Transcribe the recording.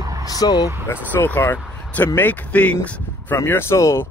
Soul, that's the soul card, to make things from your soul.